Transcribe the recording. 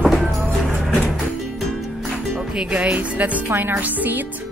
Okay guys, let's find our seat.